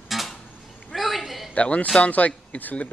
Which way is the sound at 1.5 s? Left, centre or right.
Left.